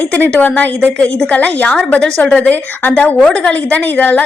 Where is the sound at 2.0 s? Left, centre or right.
Centre.